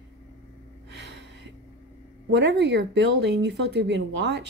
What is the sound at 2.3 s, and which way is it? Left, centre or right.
A woman's voice, right.